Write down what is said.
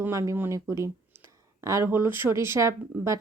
আমি মনে করি। আর হলুদ সরিষা।